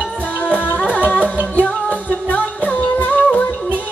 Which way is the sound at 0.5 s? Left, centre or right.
Left.